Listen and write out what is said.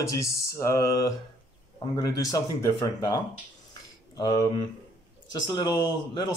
Apologies, I'm gonna do something different now. Just a little